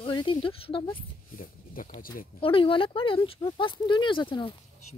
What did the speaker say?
Öyle değil, dur şuradan bas. Bir dakika, bir dakika, acele etme. Orada yuvarlak var ya, onun bastın dönüyor zaten o. Şimdi.